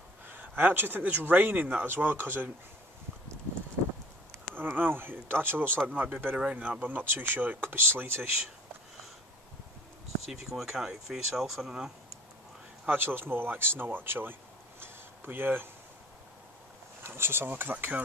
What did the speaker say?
I actually think there's rain in that as well, because I don't know, it actually looks like there might be a bit of rain in that, but I'm not too sure. It could be sleetish. See if you can work out it for yourself, I don't know. Actually looks more like snow actually. But yeah, let's just have a look at that car.